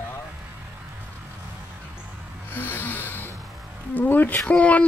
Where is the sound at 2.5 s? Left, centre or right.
Left.